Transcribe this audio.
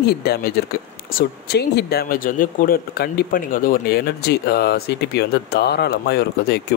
Hit damage இருக்குது. So chain hit damage வந்து கூட கண்டிப்பாக நீங்கள் வந்து ஒரு எனர்ஜி சிடிபி வந்து தாராளமாக இவருக்கு வந்து எக்யூப்.